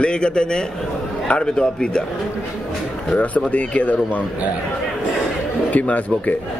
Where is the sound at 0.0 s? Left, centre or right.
Centre.